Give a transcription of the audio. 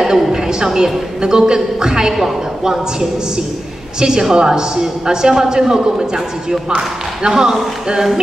的舞台上面能够更开广的往前行。谢谢侯老师，老师要不要最后跟我们讲几句话？然后。